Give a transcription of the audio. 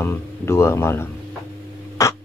2 malam.